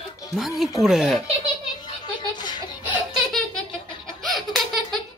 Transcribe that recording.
何これ。